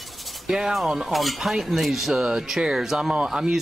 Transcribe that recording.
Yeah, on painting these chairs, I'm using.